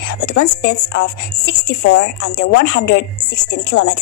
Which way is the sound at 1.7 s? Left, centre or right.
Left.